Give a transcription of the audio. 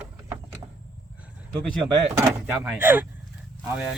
ตัวไปเชื่อมไปอ้ายสิจับให้เอาไป.